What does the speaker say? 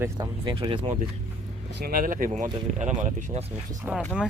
Tam większość jest młodych. Znaczy, no nawet lepiej, bo młode wiadomo, lepiej się niosą i wszystko. No, to my.